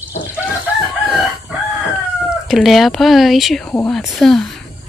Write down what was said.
Cái lẽ phải ít hoa sao.